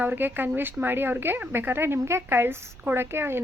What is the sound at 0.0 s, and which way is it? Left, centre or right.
Speech, right.